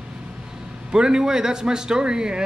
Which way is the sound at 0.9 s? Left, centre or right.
Centre.